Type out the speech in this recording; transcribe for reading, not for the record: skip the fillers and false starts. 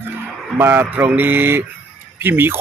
มาตรงนี้พี่หมี